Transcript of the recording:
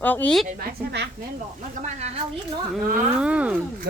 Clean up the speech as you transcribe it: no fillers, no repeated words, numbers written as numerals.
ออกอีก เห็นไหมใช่ไหม แม่นบอกมันก็มาหาเฮาอีกเนาะ อืม